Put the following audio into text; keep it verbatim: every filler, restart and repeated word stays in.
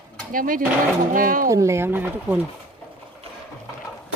ยังไม่ถึงเรื่องของเรา ขึ้นแล้วนะคะทุกคน